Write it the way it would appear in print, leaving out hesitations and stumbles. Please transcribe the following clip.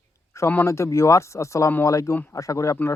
সম্মানিত ভিউয়ার্স, আসসালামু আলাইকুম। আশা করি আপনারা